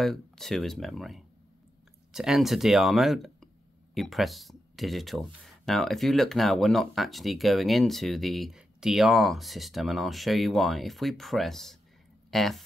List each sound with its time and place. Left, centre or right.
0.0 s speech: centre